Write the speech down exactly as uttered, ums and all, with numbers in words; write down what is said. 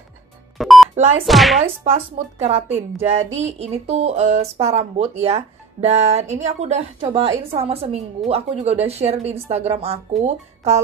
Laisaloy Spa Smooth Keratin. Jadi ini tuh uh, spa rambut ya. Dan ini aku udah cobain selama seminggu. Aku juga udah share di Instagram aku. Kalau